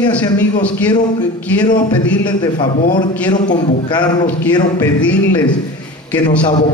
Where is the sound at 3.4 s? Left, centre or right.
Left.